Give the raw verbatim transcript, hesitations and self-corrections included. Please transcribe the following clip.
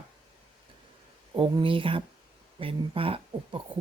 องค์นี้ครับเป็นพระอุปคุ